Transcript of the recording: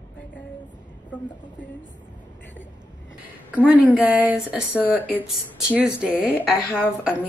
Bye guys, from the office. Good morning guys. So it's Tuesday. I have a